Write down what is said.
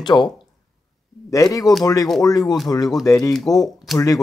왼쪽 내리고 돌리고 올리고 돌리고 내리고 돌리고.